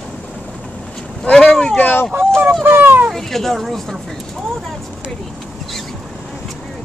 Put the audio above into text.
There we go. Oh, Look at that rooster fish. Oh, that's pretty. That's very